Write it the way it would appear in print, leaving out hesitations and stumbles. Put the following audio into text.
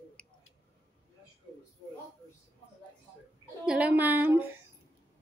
Hello, ma'am.